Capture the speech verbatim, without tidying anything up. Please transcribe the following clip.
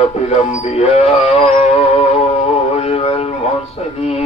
الأنبياء والمرسلين.